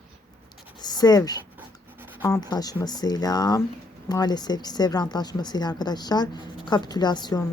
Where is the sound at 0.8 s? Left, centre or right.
Centre.